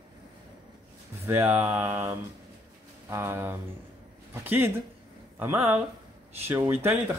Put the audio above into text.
והפקיד אמר שהוא ייתן לי את